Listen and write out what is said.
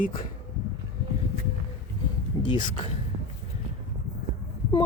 Диск.